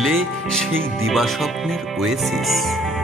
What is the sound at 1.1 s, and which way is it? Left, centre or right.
Speech, centre.